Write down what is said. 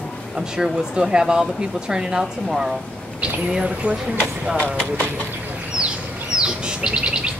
I'm sure we'll still have all the people turning out tomorrow. Any other questions? We'll be here.